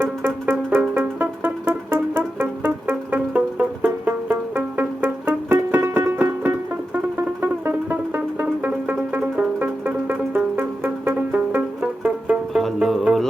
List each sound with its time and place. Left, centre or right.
0.0 s music: right
8.6 s music: right
11.8 s music: right
12.5 s music: centre